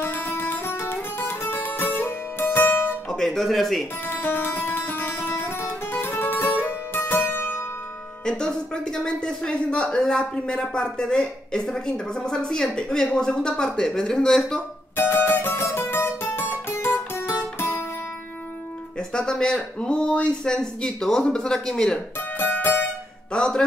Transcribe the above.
Ok, entonces sería así. Entonces prácticamente eso viene siendo la primera parte de esta requinta. Pasemos a la siguiente. Muy bien, como segunda parte vendría siendo esto. Está también muy sencillito. Vamos a empezar aquí, miren. Dando tres